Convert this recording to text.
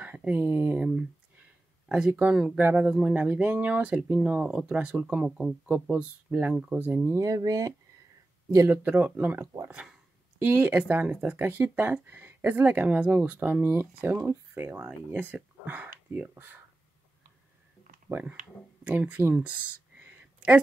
Así con grabados muy navideños, el pino otro azul como con copos blancos de nieve y el otro no me acuerdo. Y estaban estas cajitas. Esta es la que más me gustó a mí. Se ve muy feo ahí ese. Oh, Dios. Bueno, en fin.